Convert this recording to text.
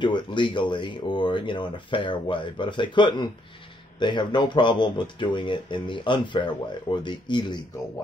Do it legally or, in a fair way. But if they couldn't, they have no problem with doing it in the unfair way or the illegal way.